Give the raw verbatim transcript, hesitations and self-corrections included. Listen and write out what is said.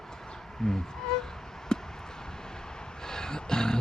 М.